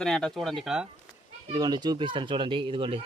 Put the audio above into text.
చూడండి ఇక్కడ, ఇదిగోండి చూపిస్తాను చూడండి. ఇదిగోండి.